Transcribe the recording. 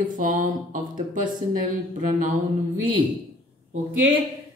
Form of the personal pronoun we. Okay.